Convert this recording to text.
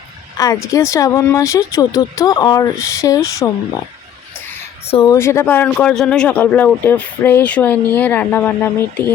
আজকে শ্রাবণ মাসের চতুর্থ আর শেষ সোমবার। সো সেটা পালন করার জন্য সকালবেলা উঠে ফ্রেশ হয়ে নিয়ে রান্না বান্না মিটিয়ে।